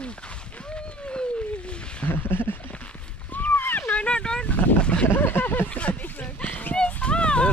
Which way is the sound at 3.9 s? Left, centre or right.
Left.